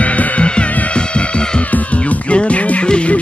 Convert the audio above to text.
You can't believe.